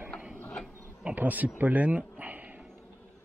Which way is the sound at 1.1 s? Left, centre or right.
Right.